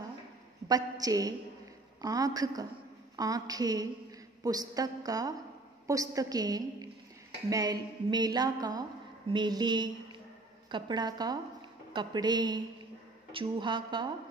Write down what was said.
बच्चे, आँख का आँखें, पुस्तक का पुस्तकें, मेला का मेले, कपड़ा का कपड़े, चूहा का।